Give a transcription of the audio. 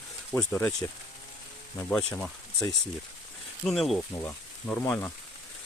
Ось, до речі, ми бачимо цей слід. Ну, не лопнула. Нормально.